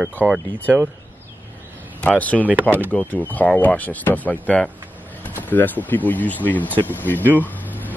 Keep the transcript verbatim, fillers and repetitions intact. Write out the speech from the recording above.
Car detailed. I assume they probably go through a car wash and stuff like that, because that's what people usually and typically do.